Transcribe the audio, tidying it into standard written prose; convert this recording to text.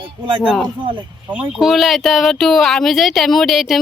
কুলাই তো একটু আমি যে টাইমে উঠি এই টাইম।